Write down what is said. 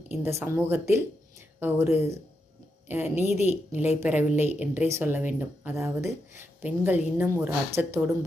இந்த சமூகத்தில் ஒரு நீதி நிலை பெறவில்லை என்றே சொல்ல வேண்டும். அதாவது பெண்கள் இன்னும் ஒரு அச்சத்தோடும்.